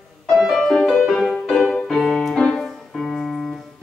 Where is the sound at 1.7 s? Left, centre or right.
Centre.